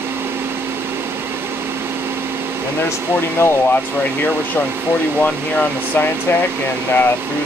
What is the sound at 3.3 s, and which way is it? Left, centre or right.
Speech, left.